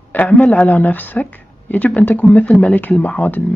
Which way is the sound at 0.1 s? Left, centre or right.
Centre.